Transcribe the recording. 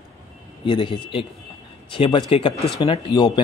ये देखिए, एक 6:31 ये ओपन।